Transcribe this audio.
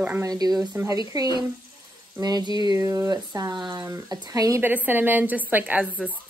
I'm gonna do some heavy cream. I'm gonna do a tiny bit of cinnamon, just like as a